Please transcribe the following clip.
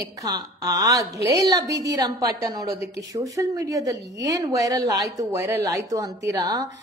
ಆಗ್ಲೇ ಇಲ್ಲ ಬೀದಿ ರಂಪಾಟ ನೋಡೋದಕ್ಕೆ. ಸೋಷಿಯಲ್ ಮೀಡಿಯಾದಲ್ಲಿ ಏನ್ ವೈರಲ್ ಆಯ್ತು ವೈರಲ್ ಆಯ್ತು ಅಂತೀರಾ.